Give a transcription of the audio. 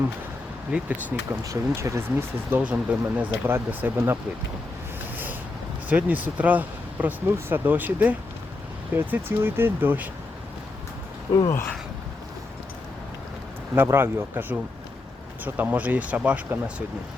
Плиточником, що він через місяць должен би мене забрати до себе на плитку. Сьогодні з утра проснувся, дощ іде. І оце цілий день дощ. Ох. Набрав його, кажу, що там, може, є шабашка на сьогодні.